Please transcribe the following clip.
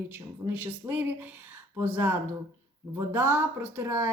Вони щасливі, позаду вода простирає.